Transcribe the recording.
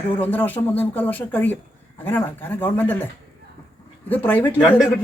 ഒരു 1.5 വർഷം 1.75 വർഷം കഴിയും. അങ്ങനെയാണ്, കാരണം ഗവൺമെൻറ് അല്ലേ ഇത്, പ്രൈവറ്റിൽ. രണ്ട്.